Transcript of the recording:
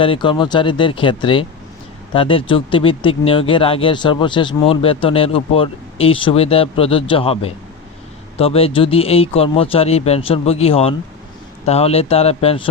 কর্মচারীদের ক্ষেত্রে তাদের চুক্তিভিত্তিক নিয়োগের আগের সর্বশেষ মূল বেতনের উপর এই সুবিধা প্রযোজ্য হবে। তবে যদি এই কর্মচারী পেনশনভোগী হন, তাহলে তারা পেনশন।